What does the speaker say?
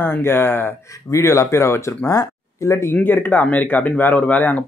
அங்கே வீடியோவில் அப்பியராக வச்சுருப்பேன். இல்லாட்டி இங்கே இருக்கிற அமெரிக்கா அப்படின்னு வேற ஒரு வேலையை அங்கே.